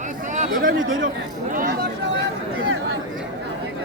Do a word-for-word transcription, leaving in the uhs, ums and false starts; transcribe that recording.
ধৈর্য।